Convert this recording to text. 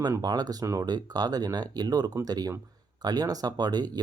பாலகிருஷ்ணனோடு காதல் என எல்லோருக்கும் தெரியும். கல்யாண சாப்பாடு.